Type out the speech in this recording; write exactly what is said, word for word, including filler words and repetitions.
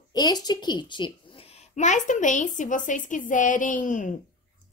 este kit. Mas também, se vocês quiserem